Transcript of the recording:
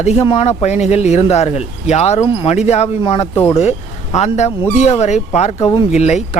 அதிகமான பயணிகள் இருந்தார்கள். யாரும் மனிதாபிமானத்தோடு அந்த முதியவரை பார்க்கவும் இல்லை.